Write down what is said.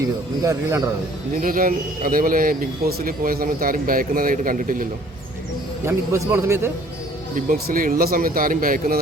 ജീവിതം. നിങ്ങൾക്ക് അറിയില്ലാണ്ടാണ്. ജിന്റോ ജോൺ അതേപോലെ ബിഗ് ബോസിൽ പോയ സമയത്ത് ആരും ഭയക്കുന്നതായിട്ട് കണ്ടിട്ടില്ലല്ലോ. ഞാൻ ബിഗ് ബോസ് പോണ സമയത്ത് ബിഗ് ബോസിൽ ഉള്ള സമയത്ത് ആരും ഭയക്കുന്നതായിട്ട്.